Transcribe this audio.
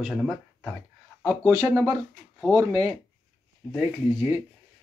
Question number third. अब question number 4 में देख लीजिए।